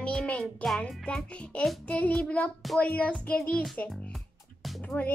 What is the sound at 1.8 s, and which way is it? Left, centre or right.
Speech, left.